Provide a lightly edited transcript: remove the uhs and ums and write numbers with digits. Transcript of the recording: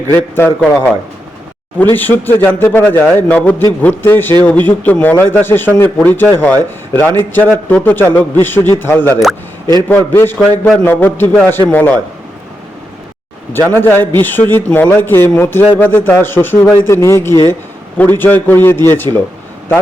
গ্রেপ্তার করা হয়। পুলিশ সূত্রে জানতে পারা যায়, নবদ্বীপ ঘুরতে এসে অভিযুক্ত মলয় দাসের সঙ্গে পরিচয় হয় রানীরচারার টোটো চালক বিশ্বজিৎ হালদারের। এরপর বেশ কয়েকবার নবদ্বীপে আসে মলয়। জানা যায়, বিশ্বজিৎ মলয়কে মতিরাইবাদে তার শ্বশুরবাড়িতে নিয়ে গিয়ে পরিচয় করিয়ে দিয়েছিল।